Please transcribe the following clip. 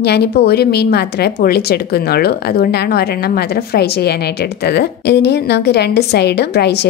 ഞാനിപ്പോൾ ഒരു മീൻ മാത്രമേ പൊള്ളിച്ചെടുക്കുന്നുള്ളൂ, അതുകൊണ്ടാണ് ഒരെണ്ണം മാത്രം ഫ്രൈ ചെയ്യാനായിട്ട് എടുത്തത്. ഇതിന് നമുക്ക് രണ്ട് സൈഡും ഫ്രൈ.